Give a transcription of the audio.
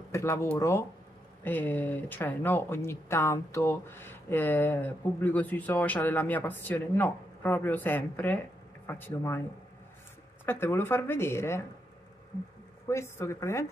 Per lavoro, cioè no ogni tanto pubblico sui social la mia passione, no, proprio sempre. Infatti domani, aspetta, volevo far vedere questo che praticamente.